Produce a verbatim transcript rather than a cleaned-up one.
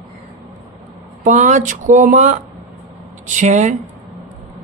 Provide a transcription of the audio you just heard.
पाँच कोमा छः।